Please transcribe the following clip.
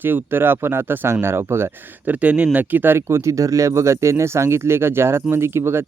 उत्तरं आपण आता सांगणार आहोत. बघा, तर त्यांनी नक्की तारीख कोणती धरली आहे बघा. त्यांनी सांगितले का जाहिरातमध्ये की बघा.